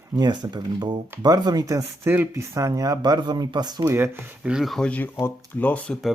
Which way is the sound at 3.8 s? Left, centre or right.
Right.